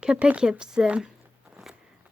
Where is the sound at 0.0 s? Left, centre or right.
Centre.